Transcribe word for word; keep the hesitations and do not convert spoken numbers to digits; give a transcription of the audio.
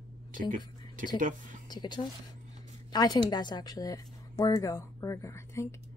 Ticket Tickituff? Tickituff? I think that's actually it. Wergo. Wergo, I think.